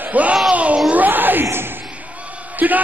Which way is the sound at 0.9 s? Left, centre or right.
Right.